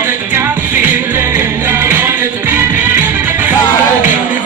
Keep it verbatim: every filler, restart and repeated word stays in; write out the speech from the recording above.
Got a feeling.